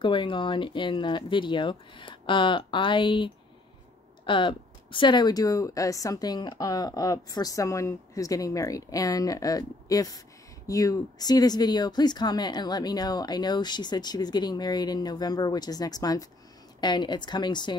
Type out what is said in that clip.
Going on in that video. I said I would do something for someone who's getting married. And if you see this video, please comment and let me know. I know she said she was getting married in November, which is next month, and it's coming soon.